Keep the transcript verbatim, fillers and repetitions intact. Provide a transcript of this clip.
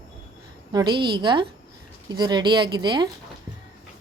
ನೋಡಿ, ಈಗ ಇದು ರೆಡಿಯಾಗಿದೆ.